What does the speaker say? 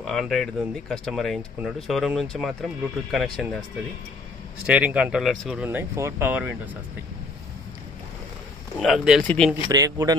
Android ఉంది, customer వేయించుకున్నాడు. Showroom నుంచి మాత్రం బ్లూటూత్ కనెక్షన్ చేస్తుంది. స్టీరింగ్ కంట్రోలర్స్ కూడా ఉన్నాయి. 4 పవర్ విండోస్ వస్తాయి. నాకు తెలిసి దీనికి బ్రేక్ కూడా.